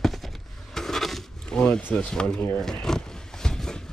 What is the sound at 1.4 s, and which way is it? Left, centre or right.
Speech, left.